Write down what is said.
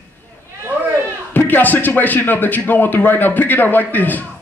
Pick your situation up that you're going through right now. Pick it up like this.